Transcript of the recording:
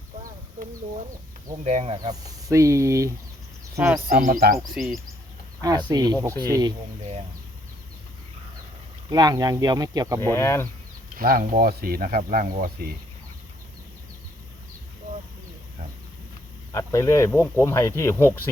กว้างล้วน วงแดงนะครับ สี่ 54 อมตะ 64 54 64 วงแดง ล่างอย่างเดียวไม่เกี่ยวกับบน แมน ล่างวอสีนะครับ ล่างวอสี ๆบ่สี่ อัดไปเรื่อยวงกลมให้ที่